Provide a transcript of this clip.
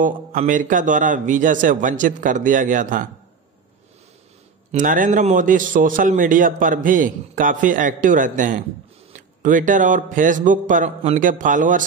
America द्वारा visa से वंचित कर दिया गया था। नरेंद्र मोदी सोशल मीडिया पर भी काफ़ी एक्टिव रहते हैं। ट्विटर और फेसबुक पर उनके फॉलोअर्स।